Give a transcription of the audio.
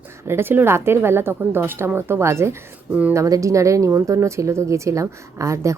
আর এটা ছিল রাতের বেলা, তখন 10টা মতো বাজে। আমাদের ডিনারের নিমন্ত্রণ ছিল, তো গেছিলাম। আর দেখো।